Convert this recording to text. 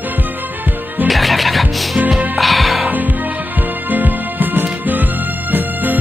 Klar, klar, klar, klar.